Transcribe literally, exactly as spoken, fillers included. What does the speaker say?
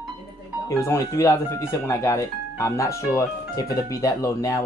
It was only three dollars and fifty cents when I got it. I'm not sure if it'll be that low now.